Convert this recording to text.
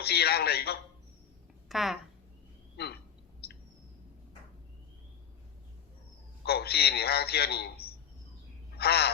4ล่างได้อยู่ ค่ะ 94นี่ห้างเที่ยนี่ ห้า